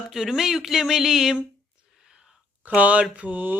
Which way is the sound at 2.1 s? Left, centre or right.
Centre.